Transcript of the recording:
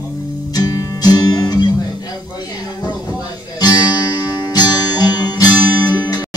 Man, everybody in the room.